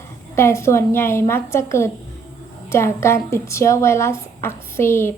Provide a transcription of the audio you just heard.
แต่ส่วนใหญ่มักจะเกิด จากการติดเชื้อไวรัสอักเสบ